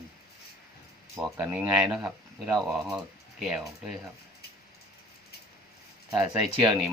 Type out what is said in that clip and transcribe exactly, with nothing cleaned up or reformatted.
บอกกันง่ายๆนะครับเวลาออกก็แกะออกเลยครับ ถ้าใส่เชือกนี่